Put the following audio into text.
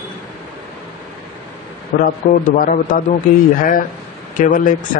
और आपको दोबारा बता दूं कि यह केवल एक।